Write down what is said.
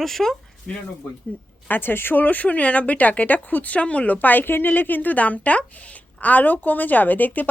1699। আচ্ছা, 1699 টাকা। এটা খুচরা মূল্য, পাইকারি নিলে কিন্তু দামটা আরও কমে যাবে। দেখতে।